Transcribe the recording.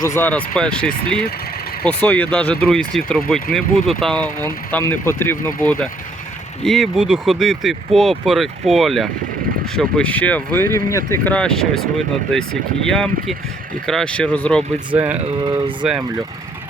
Зараз перший слід. По сої навіть другий слід робити не буду, там не потрібно буде. І буду ходити поперек поля, щоб ще вирівняти краще. Ось видно десь які ямки, і краще розробити землю.